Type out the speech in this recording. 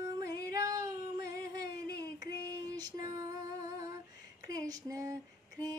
Ram Hare Krishna Krishna.